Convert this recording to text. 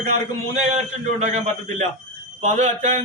3.25 ലക്ഷം രൂപ ഉണ്ടാക്കാൻ പറ്റത്തില്ല. അപ്പൊ അത് അച്ഛൻ.